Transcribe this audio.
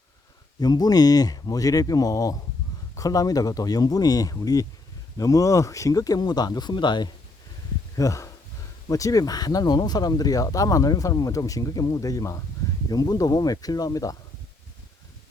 염분이 모자랄 뭐 큰일 납니다. 그것도 염분이 우리 너무 싱겁게 먹어도 안 좋습니다. 뭐 집에 맨날 노는 사람들이야 땀 안 흘리는 사람은 좀 싱겁게 먹어도 되지만 염분도 몸에 필요합니다.